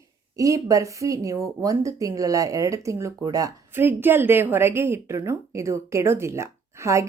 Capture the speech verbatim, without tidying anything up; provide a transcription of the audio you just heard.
ಈ ಬರ್ಫಿ ನೀವು ಒಂದು ತಿಂಗಳಲ್ಲ, ಎರಡು ತಿಂಗಳು ಕೂಡ ಫ್ರಿಜ್ ಅಲ್ಲದೆ ಹೊರಗೆ ಇಟ್ಟರು ಇದು ಕೆಡೋದಿಲ್ಲ. ಹಾಗೆ.